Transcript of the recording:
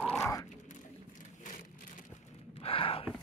Wow.